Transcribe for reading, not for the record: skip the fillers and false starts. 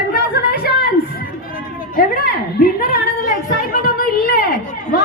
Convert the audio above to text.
Congratulations. എവിടെ winner ആണെന്നുള്ള excitement ഒന്നും ഇല്ലേ?